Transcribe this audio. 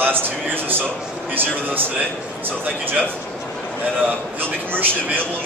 Last 2 years or so. He's here with us today. So thank you, Jeff. And he'll be commercially available in